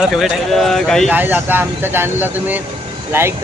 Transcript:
Favourite आहे. काही guys, आता आमच्या चॅनलला तुम्ही लाईक.